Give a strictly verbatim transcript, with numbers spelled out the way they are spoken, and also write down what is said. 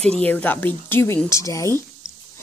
Video that I'll be doing today.